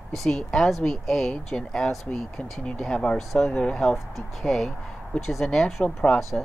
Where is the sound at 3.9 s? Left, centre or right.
Centre.